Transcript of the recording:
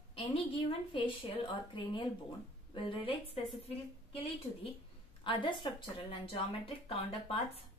Any given facial or cranial bone will relate specifically to the other structural and geometric counterparts.